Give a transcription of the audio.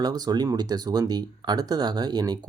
சொல்லி முடித்த சுகந்தி அடுத்ததாக என்னை.